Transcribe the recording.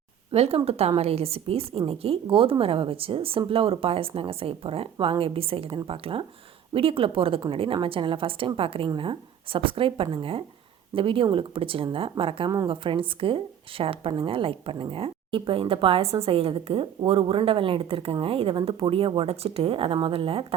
Welcome to Thamarai recipes. இன்றைக்கி கோதுமை ரவை வச்சு சிம்பிளாக ஒரு பாயசம் தாங்க செய்ய போகிறேன். வாங்க எப்படி செய்கிறதுன்னு பார்க்கலாம். வீடியோக்குள்ளே போகிறதுக்கு முன்னாடி நம்ம சேனலை ஃபஸ்ட் டைம் பார்க்குறீங்கன்னா சப்ஸ்கிரைப் பண்ணுங்கள். இந்த வீடியோ உங்களுக்கு பிடிச்சிருந்தா மறக்காமல் உங்கள் ஃப்ரெண்ட்ஸ்க்கு ஷேர் பண்ணுங்கள், லைக் பண்ணுங்கள். இப்போ இந்த பாயசம் செய்கிறதுக்கு ஒரு உருண்டை வெல்லம் எடுத்துருக்கேங்க. இதை வந்து பொடியாக உடச்சிட்டு அதை முதல்ல